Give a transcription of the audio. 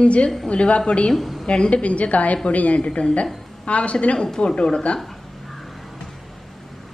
Pinch ഉലുവാപ്പൊടിയും 2 pinch കായപ്പൊടിയും ഞാൻ ഇട്ടിട്ടുണ്ട്. ആവശ്യത്തിന് ഉപ്പ് ഇട്ട് കൊടുക്കാം.